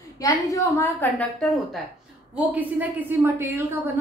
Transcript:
यानी जो हमारा कंडक्टर होता है वो किसी न किसी मटेरियल का बना।